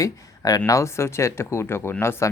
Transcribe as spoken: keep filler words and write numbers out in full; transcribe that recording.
အဲ့တော့နောက်ဆုတ်ချက်တစ်ခုအတွက်ကိုနောက်စာ